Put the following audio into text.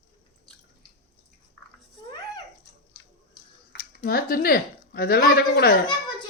நல்லா தின்னு, அதெல்லாம் இருக்கக்கூடாது. போச்சு.